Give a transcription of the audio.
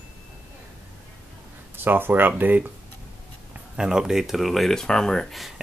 Software update and update to the latest firmware.